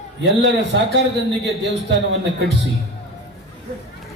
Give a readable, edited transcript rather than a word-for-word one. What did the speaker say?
ಎಲ್ಲರ ಸಹಕಾರದೊಂದಿಗೆ ದೇವಸ್ಥಾನವನ್ನು ಕಟ್ಟಿಸಿ.